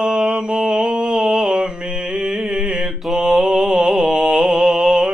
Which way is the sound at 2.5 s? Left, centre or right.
Centre.